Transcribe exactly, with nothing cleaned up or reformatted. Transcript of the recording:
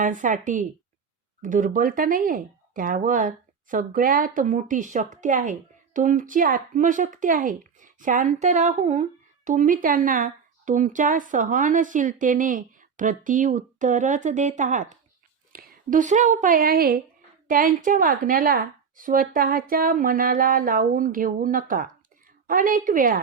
साठी दुर्बलता नाही आहे, त्यावर सगळ्यात मोठी शक्ती आहे, तुमची आत्मशक्ती आहे. शांत राहून तुम्ही त्यांना तुमच्या सहनशीलतेने प्रतिउत्तरच देत आहात. दुसरा उपाय आहे, त्यांच्या वागण्याला स्वतःच्या मनाला लावून घेऊ नका. अनेक वेळा.